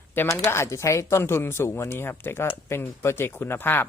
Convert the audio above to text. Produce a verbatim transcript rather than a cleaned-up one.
แต่มันก็อาจจะใช้ต้นทุนสูงกว่านี้ครับ แต่ก็เป็นโปรเจกต์คุณภาพ